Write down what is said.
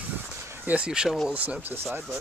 Yes, you shovel all the snow to the side, but.